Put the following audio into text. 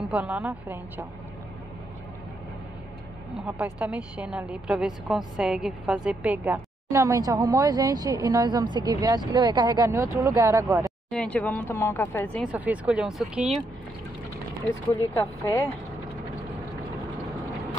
Limpando lá na frente, ó. O rapaz tá mexendo ali pra ver se consegue fazer pegar. Finalmente arrumou, gente, e nós vamos seguir viagem, que ele vai carregar em outro lugar agora. Gente, vamos tomar um cafezinho. Só fiz escolher um suquinho. Eu escolhi café.